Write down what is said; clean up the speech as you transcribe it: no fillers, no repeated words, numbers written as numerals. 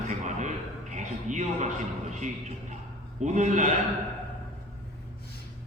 생활을 계속 이어가시는 것이 좋다. 오늘날.